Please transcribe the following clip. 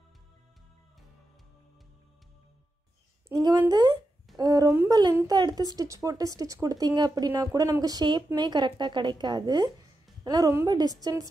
நீங்கள் வந்து ரொம்ப லென்த்தாக எடுத்து ஸ்டிச் போட்டு ஸ்டிச் கொடுத்தீங்க அப்படின்னா கூட நமக்கு ஷேப்புமே கரெக்டாக கிடைக்காது. அதனால் ரொம்ப டிஸ்டன்ஸ்.